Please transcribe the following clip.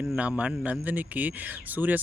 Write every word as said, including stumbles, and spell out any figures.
நாம நந்தினிக்கு சூர்யா.